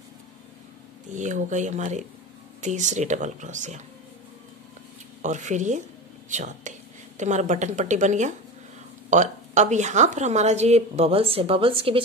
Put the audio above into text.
ये हो गई हमारी तीसरी डबल क्रोशिया और फिर ये चौथी। तो हमारा बटन पट्टी बन गया। और अब यहाँ पर हमारा जो ये बबल्स है, बबल्स के बीच।